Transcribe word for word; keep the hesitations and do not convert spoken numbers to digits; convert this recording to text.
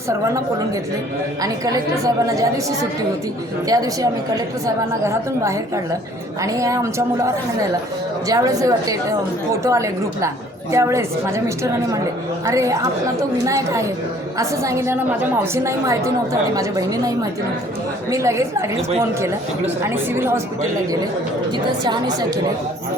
सर्वांना बोलून घेतले आणि कलेक्टर साहेबांना ज्या दिवशी सुट्टी होती त्या दिवशी आम्ही कलेक्टर साहेबांना घरातून बाहेर काढलं आणि आमच्या मुलावर आनंद. ज्यावेळेस ते फोटो आले ग्रुपला, त्यावेळेस माझ्या मिस्टरांनी म्हणले, "अरे, आपला तो विनायक आहे," असं सांगितल्यानं माझ्या मावशींनाही माहिती नव्हतं आणि माझ्या बहिणींनाही माहिती नव्हतं. मी लगेच लागलीच फोन केला आणि सिव्हिल हॉस्पिटलला गेले. तिथं शहानिशा केले.